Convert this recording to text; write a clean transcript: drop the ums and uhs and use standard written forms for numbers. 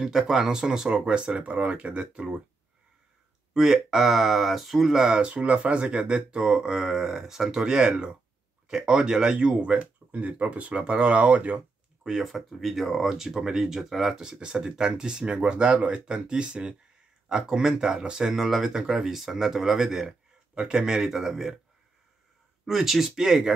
Finita qua, non sono solo queste le parole che ha detto lui. Lui sulla frase che ha detto Santoriello, che odia la Juve, quindi proprio sulla parola odio, cui io ho fatto il video oggi pomeriggio, tra l'altro siete stati tantissimi a guardarlo e tantissimi a commentarlo, se non l'avete ancora visto andatevelo a vedere perché merita davvero. Lui ci spiega.